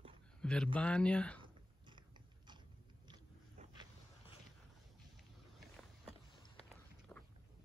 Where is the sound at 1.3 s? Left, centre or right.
Centre.